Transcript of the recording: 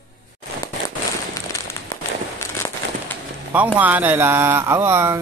Pháo hoa này là ở.